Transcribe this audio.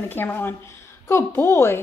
The camera on. Good boy.